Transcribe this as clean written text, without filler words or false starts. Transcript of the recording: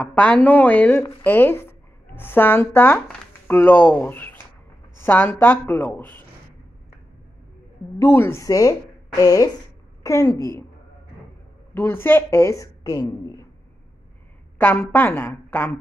Papá Noel es Santa Claus. Santa Claus. Dulce es candy. Dulce es candy. Campana.